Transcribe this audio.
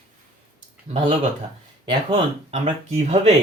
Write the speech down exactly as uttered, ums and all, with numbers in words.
ভালো কথা। এখন আমরা কিভাবে